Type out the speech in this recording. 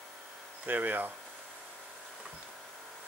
There we are.